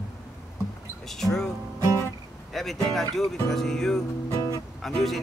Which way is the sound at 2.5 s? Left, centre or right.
Centre.